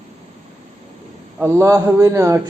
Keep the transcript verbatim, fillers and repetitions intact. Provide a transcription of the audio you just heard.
അള്ളാഹുവിനെ.